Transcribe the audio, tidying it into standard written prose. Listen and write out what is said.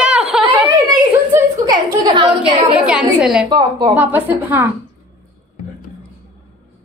नहीं, सुन सुन, इसको कैंसिल कर। ओके, कैंसिल है। वापस से, हाँ।